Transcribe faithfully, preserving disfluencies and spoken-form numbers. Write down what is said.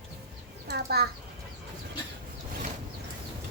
Papa.